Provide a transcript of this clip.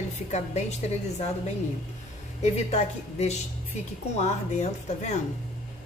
Ele ficar bem esterilizado, bem limpo. Evitar que fique com ar dentro, tá vendo?